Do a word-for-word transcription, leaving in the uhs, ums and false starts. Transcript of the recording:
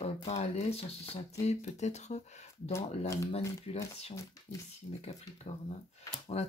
euh, pas à l'aise, on se sentait peut-être dans la manipulation ici, mes Capricornes. On a